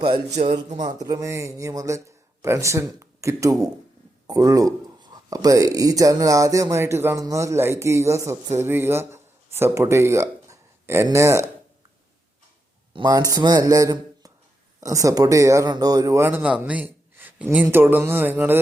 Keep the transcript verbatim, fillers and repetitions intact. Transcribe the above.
പാലിച്ചവർക്ക് മാത്രമേ ഇനി മുതൽ പെൻഷൻ കിട്ടുകയുള്ളൂ. അപ്പോൾ ഈ ചാനൽ ആദ്യമായിട്ട് കാണുന്നവർ ലൈക്ക് ചെയ്യുക, സബ്സ്ക്രൈബ് ചെയ്യുക, സപ്പോർട്ട് ചെയ്യുക. എന്നെ മാക്സിമം എല്ലാവരും സപ്പോർട്ട് ചെയ്യാറുണ്ട്, ഒരുപാട് നന്ദി. ഇനിയും തുടർന്ന് നിങ്ങളുടെ.